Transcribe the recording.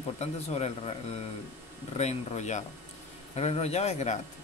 Importante sobre el reenrollado. El reenrollado es gratis.